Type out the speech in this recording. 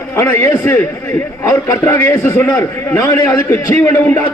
ஆனா இயேசு, அவர் கர்த்தராக இயேசு சொன்னார், நானே அதுக்கு ஜீவனை உண்டாக்க.